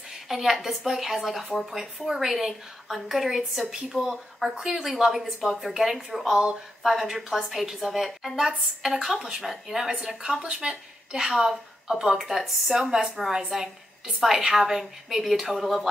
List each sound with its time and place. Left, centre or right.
0.1 s a woman's voice: centre
6.3 s speech: centre
6.8 s a woman's voice: centre
10.4 s a woman's voice: right; by 15.9 s centre